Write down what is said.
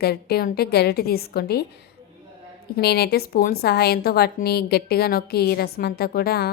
గరిటె ఉంటే గరిటె తీసుకోండి. ఇక నేనైతే స్పూన్ సహాయంతో వాటిని గట్టిగా నొక్కి రసం అంతా కూడా.